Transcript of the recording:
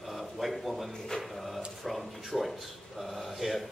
White woman from Detroit, had